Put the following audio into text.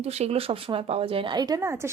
কিন্তু সেগুলো সবসময় পাওয়া যায় না। আর এটা না, আচ্ছা।